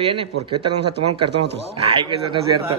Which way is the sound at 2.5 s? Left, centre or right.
Centre.